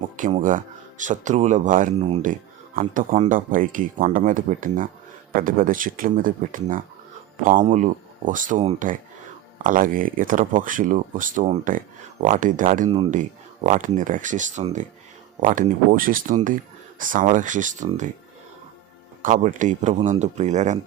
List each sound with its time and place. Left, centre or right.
0.2 s speech: right
19.2 s speech: right